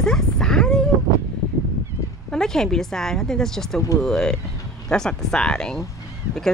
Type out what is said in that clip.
Is that siding? No, that can't be the siding. I think that's just the wood. That's not the siding, because